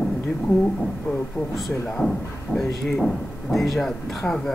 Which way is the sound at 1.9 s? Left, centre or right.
Centre.